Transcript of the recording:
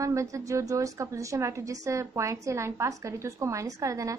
मतलब जो इसका पोजीशन वेक्टर जिस पॉइंट से लाइन पास करी तो उसको माइनस कर देना है।